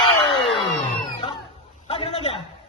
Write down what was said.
Ha? Ha, kena lagi?